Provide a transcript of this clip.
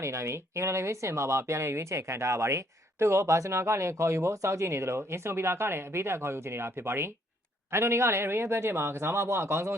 နေနိုင်ပြီးအင်္ဂလန်လက်ရွေးစင်မှာပါပြန်လည်ရွေးချယ်ခံထားရပါတယ်။သူ့ကိုဘာစီလိုနာကလည်းခေါ်ယူဖို့စောင့်ကြည့်နေသလိုအင်စတွန်ဗီလာကလည်းအပြီးသတ်ခေါ်ယူချင်နေတာဖြစ်ပါတယ်။အန်တိုနီကလည်းရီယယ်ဘက်တစ်မှာကစားသမားဘဝအကောင်းဆုံး